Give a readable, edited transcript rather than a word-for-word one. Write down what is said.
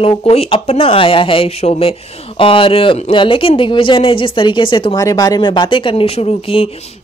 कोई अपना आया है इस शो में। और लेकिन दिग्विजय ने जिस तरीके से तुम्हारे बारे में बातें करनी शुरू की।